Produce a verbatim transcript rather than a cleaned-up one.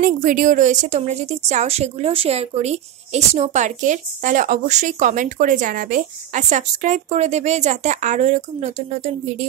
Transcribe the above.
অনেক ভিডিও রয়েছে, তোমরা যদি চাও সেগুলোও শেয়ার করি এই স্নো পার্কের, তাহলে অবশ্যই কমেন্ট করে জানাবে আর সাবস্ক্রাইব করে দেবে, যাতে আরও এরকম নতুন নতুন ভিডিও।